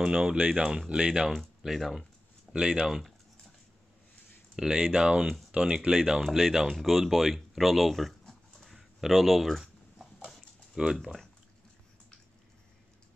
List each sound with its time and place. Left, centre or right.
0.0 s speech: centre
1.6 s speech: centre
2.5 s speech: centre
4.6 s speech: centre